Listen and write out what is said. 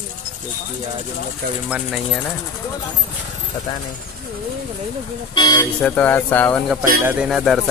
क्योंकि आज उन लोग का भी मन नहीं है ना, पता नहीं। वैसे तो आज सावन का पहला दिन है, दर्शन।